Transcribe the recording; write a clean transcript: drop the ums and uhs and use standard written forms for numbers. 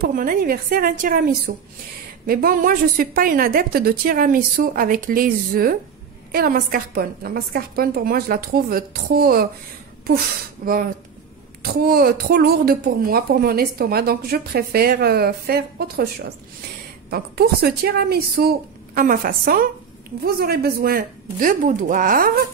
Pour mon anniversaire un tiramisu. Mais bon, moi je suis pas une adepte de tiramisu avec les œufs et la mascarpone. La mascarpone, pour moi, je la trouve trop, pouf, bon, trop lourde pour moi, pour mon estomac. Donc je préfère faire autre chose. Donc pour ce tiramisu à ma façon, vous aurez besoin de boudoir.